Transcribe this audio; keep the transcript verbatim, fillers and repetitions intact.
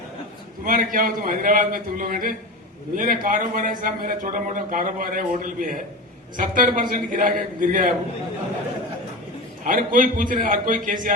तुम्हारा क्या हो, तुम हैदराबाद में तुम लोग అంటే, मेरा कारोबार है साहब, मेरा छोटा मोटा कारोबार है, होटल भी है, सत्तर परसेंट गिरा गया, गिर गया। अब हर कोई पूछ रहे, हर कोई केसीआर।